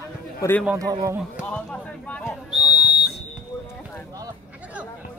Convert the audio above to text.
បរៀនបងថតបង។